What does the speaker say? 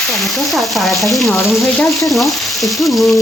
টমেটোটা তাড়াতাড়ি নরম হয়ে যাওয়ার জন্য একটু নুন।